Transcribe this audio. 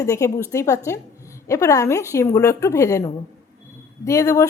দেখে বুঝতেই পারছেন। এরপরে আমি শিমগুলো একটু ভেজে নেব। দিয়ে দেবো।